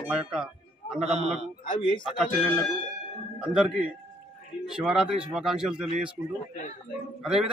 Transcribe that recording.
మా యొక్క అన్నదమ్ములకు, అక్క చెల్లెళ్లకు అందరికీ శివరాత్రి శుభాకాంక్షలు తెలియజేసుకుంటూ, అదేవిధంగా.